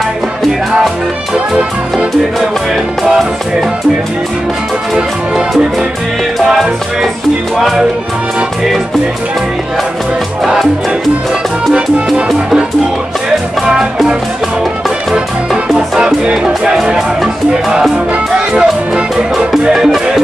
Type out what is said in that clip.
Enterar que no he vuelto a ser feliz, que mi vida no es igual desde que ella no está aquí. Cuando escuche esta canción, vas a ver que hay ansiedad, que no puede.